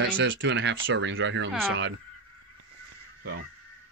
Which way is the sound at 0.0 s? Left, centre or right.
Right.